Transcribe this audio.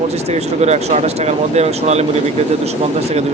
25 থেকে শুরু করে 128 টাকার মধ্যে এবং সোনালী মুরগি বিক্রি হচ্ছে 250 থেকে।